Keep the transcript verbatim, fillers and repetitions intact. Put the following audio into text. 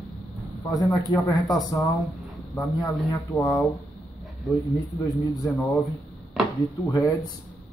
Fazendo aqui a apresentação da minha linha atual, do início de dois mil e dezenove, de Two Heads.